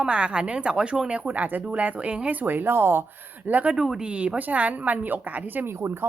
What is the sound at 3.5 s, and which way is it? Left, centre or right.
Speech, right.